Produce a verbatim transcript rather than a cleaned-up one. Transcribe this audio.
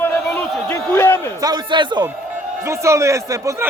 Rewolucję, dziękujemy! Cały sezon! Wzruszony jestem, pozdrawiam!